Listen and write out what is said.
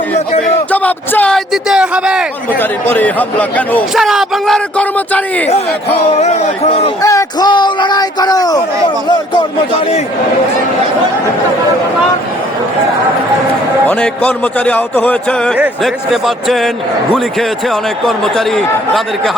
জবাব চাই, দিতে হবে। কর্মচারী পরে হামলা কেন? সারা বাংলার কর্মচারী এক হও, লড়াই করো। এক হও, লড়াই করো। বাংলার কর্মচারী। অনেক কর্মচারী আহত হয়েছে, দেখতে পাচ্ছেন গুলি খেয়েছে অনেক কর্মচারী, তাদেরকে।